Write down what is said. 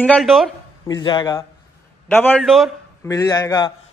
Single door मिल जाएगा, double door मिल जाएगा।